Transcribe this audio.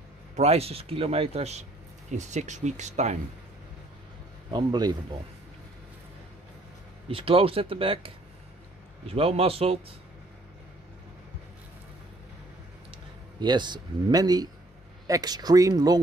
Prices kilometers in 6 weeks time. Unbelievable. He's closed at the back. He's well muscled. He has many extreme long